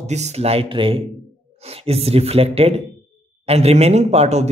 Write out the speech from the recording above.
This light ray is reflected and remaining part of